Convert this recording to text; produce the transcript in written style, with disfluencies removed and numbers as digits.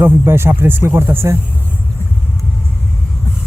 রফিক ভাই সাপ রেস্কিউ করতেছে।